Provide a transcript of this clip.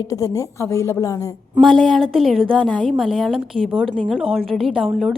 തന്നെ അവൈലബിൾ ആണ്. മലയാളത്തിൽ എഴുതാനായി മലയാളം കീബോർഡ് നിങ്ങൾ ഓൾറെഡി ഡൗൺലോഡ്.